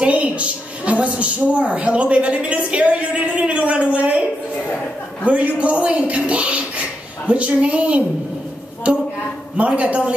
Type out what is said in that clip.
Stage. I wasn't sure. Hello, babe. I didn't mean to scare you. I didn't mean to go run away. Where are you going? Come back. What's your name? Don't, Monica, don't.